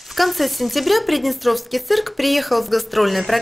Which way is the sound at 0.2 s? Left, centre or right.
Centre.